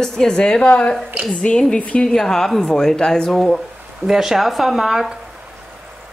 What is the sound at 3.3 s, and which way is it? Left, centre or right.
Speech, centre.